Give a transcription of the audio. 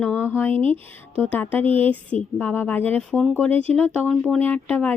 নেওয়া হয়নি, তো তাড়াতাড়ি এসছি। বাবা বাজারে ফোন করেছিল, তখন 7:45।